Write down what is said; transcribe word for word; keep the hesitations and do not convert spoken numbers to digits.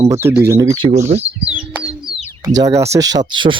সম্পত্তি দুজনে বিক্রি করবে। জায়গা আছে সাতশো।